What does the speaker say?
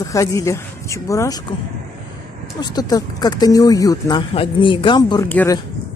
Заходили в Чебурашку. Ну, что-то как-то неуютно. Одни гамбургеры.